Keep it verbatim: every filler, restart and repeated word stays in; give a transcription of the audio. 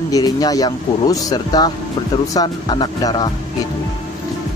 Dirinya yang kurus serta berterusan anak darah itu.